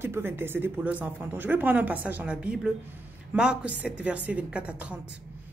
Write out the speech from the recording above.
Qu'ils peuvent intercéder pour leurs enfants. Donc, je vais prendre un passage dans la Bible, Marc 7, verset 24 à 30.